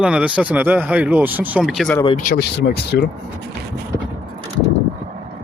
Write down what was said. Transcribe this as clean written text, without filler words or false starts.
Alana da satana da hayırlı olsun. Son bir kez arabayı bir çalıştırmak istiyorum.